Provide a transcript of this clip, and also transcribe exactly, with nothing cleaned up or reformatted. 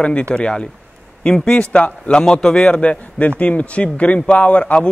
Imprenditoriali. In pista la moto verde del team Chip Green Power ha avuto